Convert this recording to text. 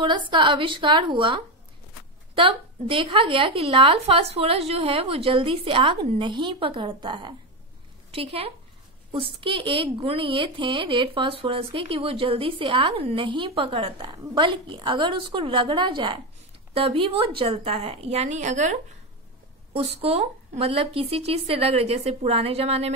का आविष्कार हुआ तब देखा गया कि लाल फास्फोरस जो है वो जल्दी से आग नहीं पकड़ता है। ठीक है, उसके एक गुण ये थे रेड फास्फोरस के कि वो जल्दी से आग नहीं पकड़ता, बल्कि अगर उसको रगड़ा जाए तभी वो जलता है। यानी अगर उसको मतलब किसी चीज से रगड़े, जैसे पुराने जमाने में।